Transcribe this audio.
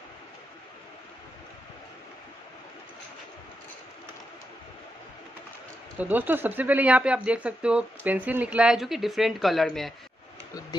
तो दोस्तों सबसे पहले यहाँ पे आप देख सकते हो पेंसिल निकला है जो कि डिफरेंट कलर में है। तो।